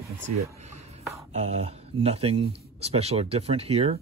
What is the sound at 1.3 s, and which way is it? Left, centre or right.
Speech, right.